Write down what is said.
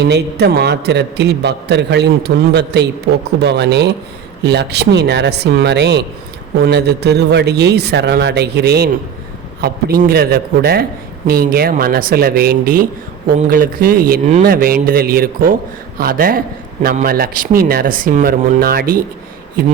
நினைத்த மாத்திரத்தில் பக்தர்களின் துன்பத்தை போக்குபவனே லக்ஷ்மி நரசிம்மரே, உனது திருவடியை சரணடைகிறேன் அப்படிங்கிறத கூட நீங்கள் மனசில் வேண்டி உங்களுக்கு என்ன வேண்டுதல் இருக்கோ அதை நம்ம லக்ஷ்மி நரசிம்மர் முன்னாடி.